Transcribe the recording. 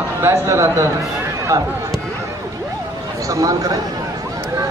Batch लगाकर सम्मान करें।